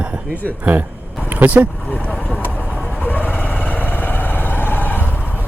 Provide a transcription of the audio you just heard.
হ্যাঁ, হয়েছে।